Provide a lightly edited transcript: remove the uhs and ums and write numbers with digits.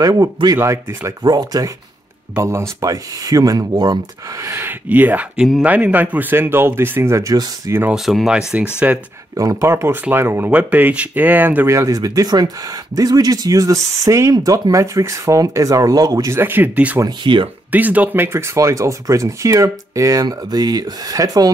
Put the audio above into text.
I would really like this, like Rawtec, balanced by human warmth. Yeah, in 99% all these things are just, you know, some nice things said on a PowerPoint slide or on a web page, and the reality is a bit different. These widgets use the same dot matrix font as our logo, which is actually this one here. This dot matrix font is also present here in the headphones.